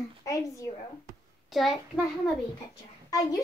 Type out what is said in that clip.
I have 0. Do you like my Hummerbee picture? I used